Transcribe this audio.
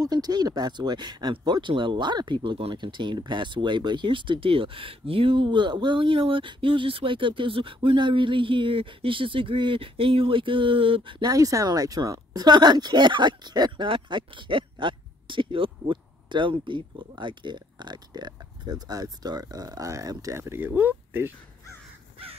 Will continue to pass away. Unfortunately, a lot of people are going to continue to pass away. But here's the deal. You will, well, you know what? You'll just wake up because we're not really here. It's just a grid, and you wake up. Now you sounding like Trump. I cannot deal with dumb people. I can't, because I am tapping again. Whoop, this.